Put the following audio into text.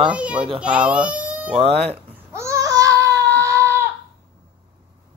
What? What?